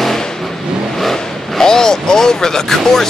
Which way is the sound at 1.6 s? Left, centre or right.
Centre.